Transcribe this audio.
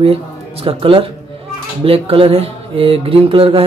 इसका colour black colour है, ये ग्रीन कलर का है।